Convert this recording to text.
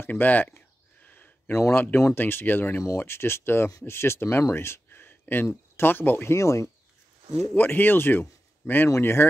Fucking back. You know, we're not doing things together anymore. It's just the memories. And talk about healing. What heals you? Man, when you're hurt.